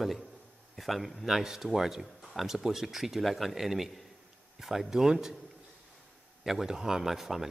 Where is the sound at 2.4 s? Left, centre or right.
Centre.